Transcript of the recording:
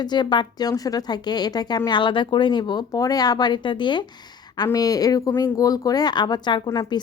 যে বাড়তি অংশটা থাকে এটাকে আমি আলাদা করে নিব। পরে আবার এটা দিয়ে আমি এরকমই গোল করে আবার চারকোনা পিস।